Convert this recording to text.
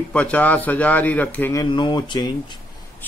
50,000 ही रखेंगे, no change.